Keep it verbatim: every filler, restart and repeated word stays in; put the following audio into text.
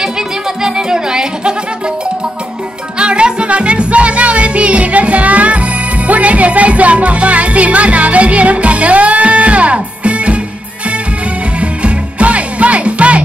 พี่จิ๊บมาเต้นให้ดูหน่อย เอารับสมัครแดนเซอร์หน้าเวทีอีกนะจ๊ะผู้ใดเดี๋ยวใส่เสื้อฟองฟางสีมาหน้าเวทีทำกันเด้อ ไปไปไป